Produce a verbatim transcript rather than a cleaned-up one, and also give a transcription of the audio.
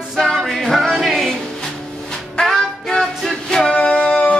Sorry, honey, I've got to go.